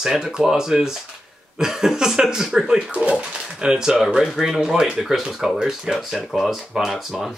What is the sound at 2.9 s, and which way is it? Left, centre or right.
Speech, right.